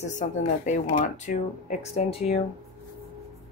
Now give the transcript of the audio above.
Is something that they want to extend to you.